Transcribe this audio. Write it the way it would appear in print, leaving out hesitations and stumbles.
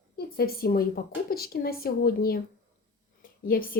І це всі мої покупочки на сьогодні. Я всі